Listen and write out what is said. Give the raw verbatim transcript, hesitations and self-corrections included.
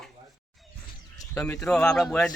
તો મિત્રો, હવે આપણે બોલાવી.